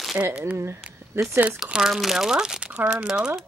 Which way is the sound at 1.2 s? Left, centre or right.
Right.